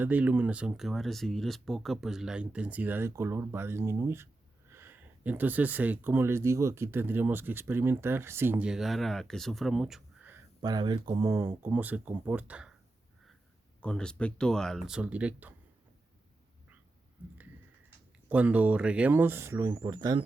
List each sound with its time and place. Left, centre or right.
0.0 s speech: centre
13.8 s speech: centre
18.3 s speech: centre